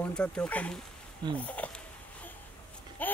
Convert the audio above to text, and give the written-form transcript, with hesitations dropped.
हुन्छ त्यो पनि।